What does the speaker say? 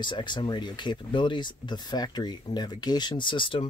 XM radio capabilities, the factory navigation system.